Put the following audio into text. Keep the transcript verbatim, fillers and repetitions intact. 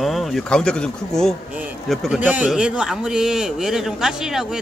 어, 이 가운데 거 좀 크고 예. 옆에 건 작고요. 근데 얘도 아무리 외래종 까실이라고 해도.